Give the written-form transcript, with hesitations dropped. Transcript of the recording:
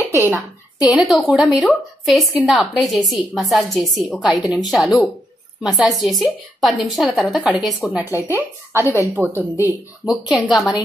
తేనెతో కూడా మీరు ఫేస్ కింద అప్లై చేసి మసాజ్ చేసి ఒక 5 నిమిషాలు మసాజ్ చేసి 10 నిమిషాల తర్వాత కడిగేసుకున్నట్లయితే అది వెళ్ళిపోతుంది. ముఖ్యంగా మన